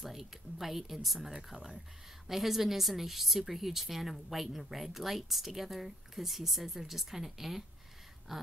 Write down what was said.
Like white and some other color. My husband isn't a super huge fan of white and red lights together because he says they're just kind of eh.